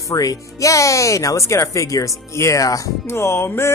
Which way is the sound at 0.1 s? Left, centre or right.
Left.